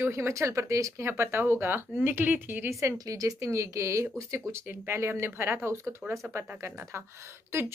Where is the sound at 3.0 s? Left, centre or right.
Right.